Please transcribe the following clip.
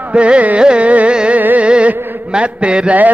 दे। मैं तेरे।